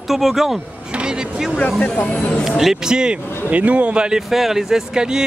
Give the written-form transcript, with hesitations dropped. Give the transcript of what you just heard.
Toboggan. Je mets les pieds ou la tête? Les pieds. Et nous, on va aller faire les escaliers.